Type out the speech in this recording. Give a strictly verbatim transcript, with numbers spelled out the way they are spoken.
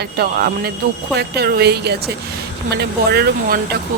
একটা মানে দুঃখ একটা রয়েই গেছে, মানে বরেরও মনটা খুব।